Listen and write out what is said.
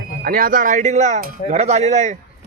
आणि आता रायडिंगला घरात आलेला आहे.